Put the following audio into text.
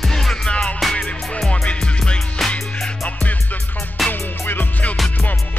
You done already warned bitches ain't shit. I'm finna come through with a tilted bumper.